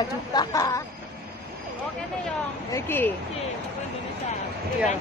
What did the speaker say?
Juta. Oke nih, Yong. Iki. Iki, Indonesia. Iya.